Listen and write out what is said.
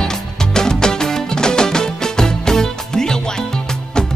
(no speech)